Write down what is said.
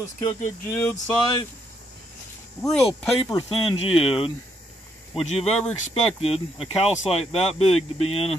This Killcook geode site, real paper thin geode. Would you have ever expected a calcite that big to be in